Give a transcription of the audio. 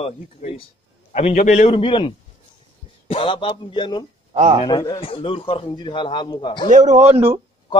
Hikka kay. Amin joɓe lewru mbiɗon. Ala baba mbiya noon. Lewru korka min jiiɗi haala mum ka. Lewru hondu?